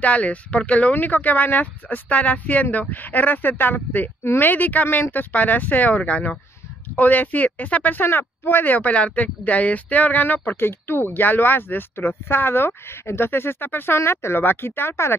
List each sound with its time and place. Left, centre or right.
0.0 s speech: left